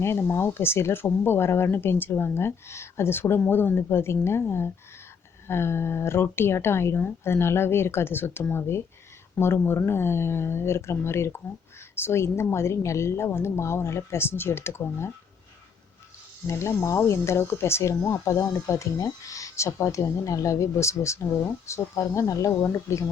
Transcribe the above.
இந்த மாவு பிசையில ரொம்ப வர வரன்னு பெஞ்சிருவாங்க. அது சுடும் போது வந்து பார்த்திங்கன்னா ரொட்டியாட்டம் ஆகிடும். அது நல்லாவே இருக்காது, சுத்தமாகவே மொறு மொறுன்னு இருக்கிற மாதிரி இருக்கும். ஸோ இந்த மாதிரி நல்லா வந்து மாவு நல்லா பிசைஞ்சு எடுத்துக்கோங்க. நல்லா மாவு எந்த அளவுக்கு பிசைகிறோமோ அப்போ தான் வந்து பார்த்திங்கன்னா சப்பாத்தி வந்து நல்லாவே பொசு பொசுன்னு வரும். ஸோ பாருங்கள், நல்லா உருண்டை பிடிக்கும்.